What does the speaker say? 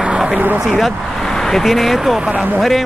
La peligrosidad que tiene esto para las mujeres.